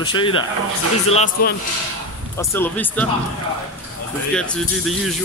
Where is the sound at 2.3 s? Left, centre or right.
Centre.